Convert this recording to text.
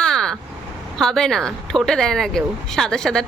হবে না, ঠোঁটে দেয় না কেউ, সাদা সাদা।